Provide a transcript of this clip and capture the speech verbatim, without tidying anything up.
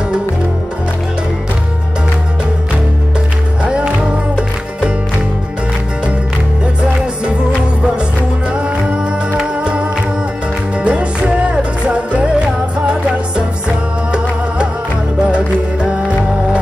היום נצא לסיבוב בשכונה, נשב קצת ביחד על ספסל בגינה.